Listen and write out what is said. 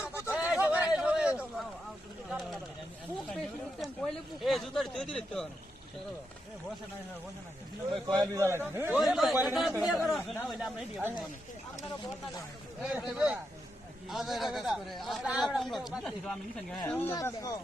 এই জুতার তুই দিলি তো।